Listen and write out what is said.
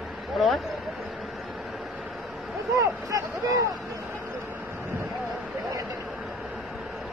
Hello.